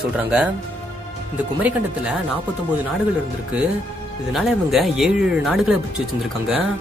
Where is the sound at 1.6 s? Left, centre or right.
Centre.